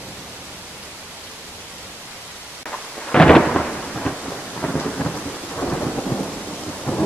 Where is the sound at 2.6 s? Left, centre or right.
Centre.